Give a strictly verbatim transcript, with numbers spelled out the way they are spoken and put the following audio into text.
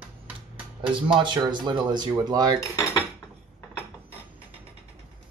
As much or as little as you would like.